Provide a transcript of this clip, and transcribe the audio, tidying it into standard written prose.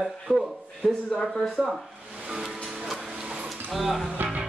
Cool. This is our first song.